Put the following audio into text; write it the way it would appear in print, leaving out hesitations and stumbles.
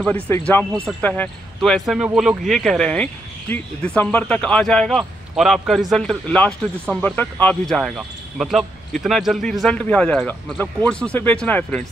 जनवरी से एग्जाम हो सकता है। तो ऐसे में वो लोग ये कह रहे हैं कि दिसंबर तक आ जाएगा और आपका रिजल्ट लास्ट दिसंबर तक आ भी जाएगा, मतलब इतना जल्दी रिजल्ट भी आ जाएगा, मतलब कोर्स उसे बेचना है फ्रेंड्स।